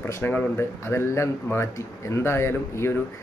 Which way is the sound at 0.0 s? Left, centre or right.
Left.